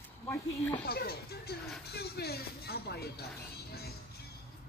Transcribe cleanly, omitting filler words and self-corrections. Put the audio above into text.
Why can't you have purple? Stupid. I'll buy you that.